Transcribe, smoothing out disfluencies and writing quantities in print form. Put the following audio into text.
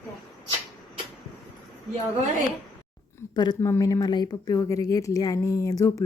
परत मम्मीने मलाही पप्पी वगैरे घेतली आणि झोपलो.